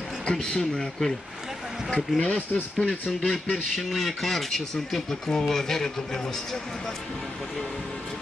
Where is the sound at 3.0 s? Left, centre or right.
Left.